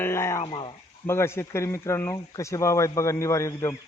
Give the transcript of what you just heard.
नाही आम्हाला. बघा शेतकरी मित्रांनो, कसे बाबा आहेत बघा, निवार एकदम.